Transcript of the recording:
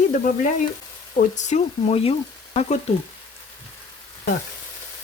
І додаю оцю мою смакоту. Так.